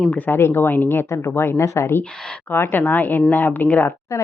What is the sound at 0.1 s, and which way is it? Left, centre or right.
Speech, left.